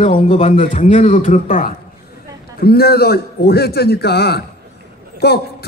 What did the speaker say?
온 거 봤는데 작년에도 들었다. 금년에도 5회째니까 꼭.